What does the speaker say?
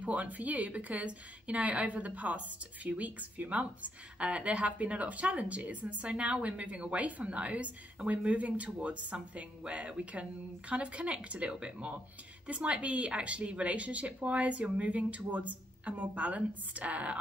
Important for you because, you know, over the past few weeks, few months, there have been a lot of challenges. And so now we're moving away from those and we're moving towards something where we can kind of connect a little bit more. This might be actually relationship wise, you're moving towards a more balanced,